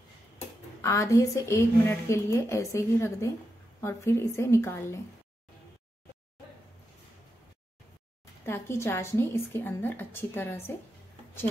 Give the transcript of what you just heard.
आधे से 1 मिनट के लिए ऐसे ही रख दें और फिर इसे निकाल लें ताकि चाशनी इसके अंदर अच्छी तरह से।